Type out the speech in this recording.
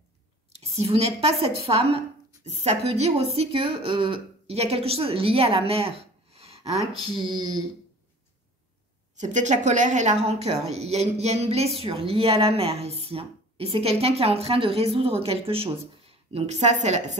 Si vous n'êtes pas cette femme, ça peut dire aussi que il y a quelque chose lié à la mère, hein, qui... C'est peut-être la colère et la rancœur. Il y a une blessure liée à la mère ici. Hein. Et c'est quelqu'un qui est en train de résoudre quelque chose. Donc ça, c'est